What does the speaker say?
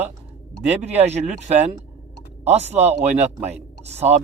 Debriyajı lütfen asla oynatmayın. Sabit.